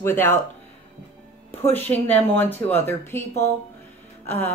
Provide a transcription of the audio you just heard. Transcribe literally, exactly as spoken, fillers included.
Without pushing them onto other people. Uh,